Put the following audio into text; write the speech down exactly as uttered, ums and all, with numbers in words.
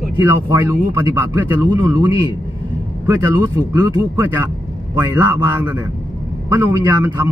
ที่เราคอยรู้ปฏิบัติเพื่อจะรู้นู่นรู้นี่ เพื่อจะรู้สุขหรือทุกข์เพื่อจะปล่อยละวางนั่นเนี่ย มโนวิญญาณมันทำ